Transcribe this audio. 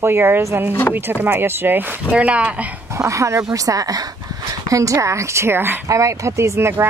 Years, and we took them out yesterday. They're not 100% intact here. I might put these in the ground.